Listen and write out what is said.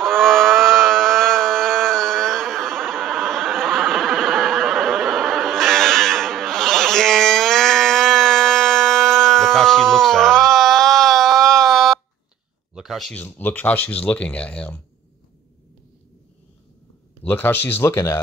Look how she looks at him. Look how she's looking at him. Look how she's looking at